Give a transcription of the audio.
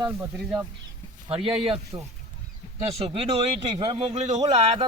ભત્રીજા ફરી આવી આજ તો. તે સુભી ડોહી ટિફિન મોકલી તો હું લાયા હતા?